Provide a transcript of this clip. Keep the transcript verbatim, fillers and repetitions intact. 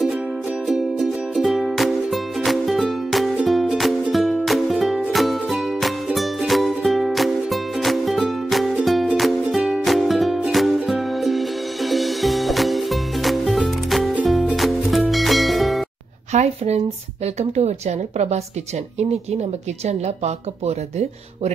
Hi friends, welcome to our channel Prabha's Kitchen. இன்னைக்கு நம்ம கிச்சனில் பார்க்க போகிறது ஒரு